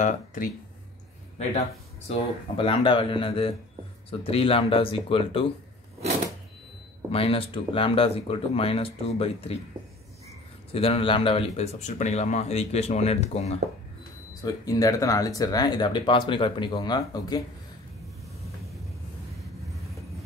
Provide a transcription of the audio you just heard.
3, ரைட்டா? ஸோ அப்போ lambda value என்னது? So 3 lambda is equal to minus 2, lambda is equal to minus 2 by 3. So இதான lambda value. இப்போ substitute பண்ணிக்கலாமா? இது ஈக்குவேஷன் 1 எடுத்துக்கோங்க. ஸோ இந்த இடத்த நான் அழிச்சிடுறேன். இதை அப்படியே பாஸ் பண்ணி காப்பி பண்ணிக்கோங்க. ஓகே.